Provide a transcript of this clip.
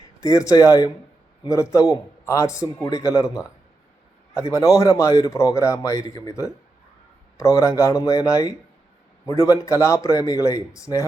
തീർച്ചയായും നൃത്തവും ആർട്സും കൂടി കലർന്ന അതിമനോഹരമായൊരു പ്രോഗ്രാമായിരിക്കും ഇത്. പ്രോഗ്രാം കാണുന്നതിനായി മുഴുവൻ കലാപ്രേമികളെയും സ്നേഹ.